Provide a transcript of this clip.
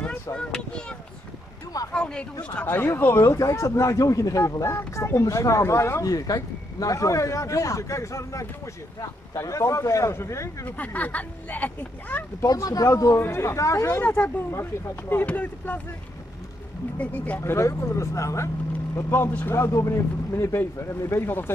Doe maar. Oh nee, doe maar straks. Ja, hier bijvoorbeeld, kijk, staat een naakt jongetje in de gevel, hè? Dat is toch onbeschamend. Hier, kijk, naakt jongetje. Ja, jongetje, kijk, er staat een naakt jongetje. Ja. Kijk, het pand, Nee. de pand is gebruikt door... Zie je dat daarboven? Die blote plassen. Ja. Daar zou je ook onder staan, hè? Dat pand is gebruikt door meneer Bever. En meneer Bever had nog